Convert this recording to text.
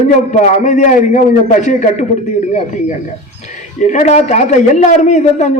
கொஞ்சம் அமைதியாக இருங்க, கொஞ்சம் பசியை கட்டுப்படுத்திக்கிடுங்க அப்படிங்காங்க. என்னடா தாத்தா எல்லாருமே இதை தான்.